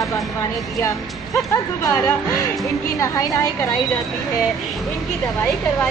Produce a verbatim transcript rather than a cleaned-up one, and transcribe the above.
बंधवाने दिया। दोबारा इनकी नहाई नहाई कराई जाती है, इनकी दवाई करवाई।